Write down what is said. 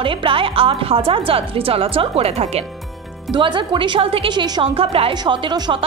প্রায় 8,000 যাত্রী চলাচল করে থাকেন। 2020 সাল থেকে সেই সংখ্যা প্রায় 17%